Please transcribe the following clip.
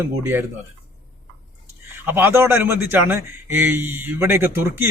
കൂടിയായിരുന്നു അത്. അപ്പോൾ അതോടനുബന്ധിച്ചാണ് ഇവിടേക്ക് തുർക്കി.